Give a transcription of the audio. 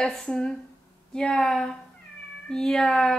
Essen. Ja. Ja.